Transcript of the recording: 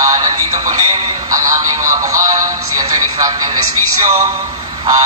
Nandito po din ang aming mga bokal, si Attorney Franklin Respicio,